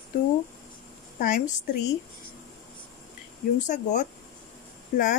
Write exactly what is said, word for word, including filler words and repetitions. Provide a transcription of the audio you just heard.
two times three, yung sagot, plus